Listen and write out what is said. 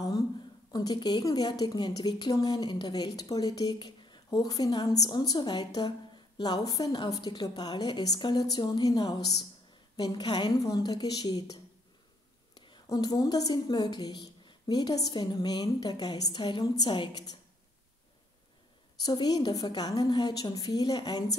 Und die gegenwärtigen Entwicklungen in der Weltpolitik, Hochfinanz und so weiter laufen auf die globale Eskalation hinaus, wenn kein Wunder geschieht. Und Wunder sind möglich, wie das Phänomen der Geistheilung zeigt. So wie in der Vergangenheit schon viele einzelne